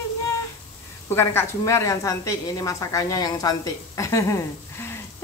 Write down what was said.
Bukan Kak Jumar yang cantik, ini masakannya yang cantik.